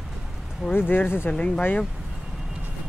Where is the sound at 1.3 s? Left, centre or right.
Left.